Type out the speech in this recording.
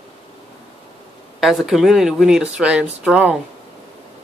As a community, we need to stand strong.